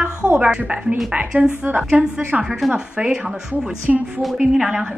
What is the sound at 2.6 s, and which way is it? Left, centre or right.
Speech, centre.